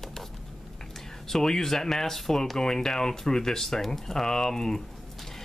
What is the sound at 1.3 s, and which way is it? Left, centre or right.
Speech, centre.